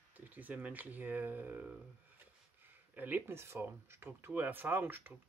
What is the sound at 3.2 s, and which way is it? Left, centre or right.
Speech, right.